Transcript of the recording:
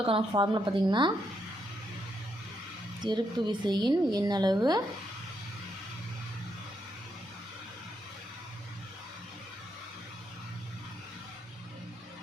Formula பார்த்திங்கன்னா திருப்பு விசையின் எண்ணளவு.